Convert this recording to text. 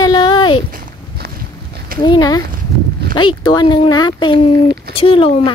เลย นี่นะ แล้วอีกตัวหนึ่งนะเป็นชื่อโลมา